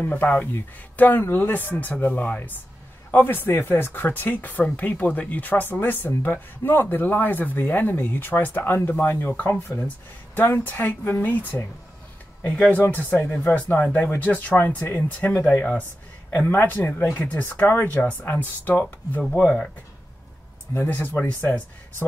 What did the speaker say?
About you. Don't listen to the lies. Obviously, if there's critique from people that you trust, listen, but not the lies of the enemy who tries to undermine your confidence. Don't take the meeting. And he goes on to say in verse 9, they were just trying to intimidate us, imagining that they could discourage us and stop the work. And then this is what he says. So